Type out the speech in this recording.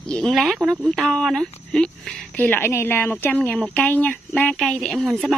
Diện lá của nó cũng to nữa. Thì loại này là 100.000 một cây nha. 3 cây thì em Huỳnh sẽ bao.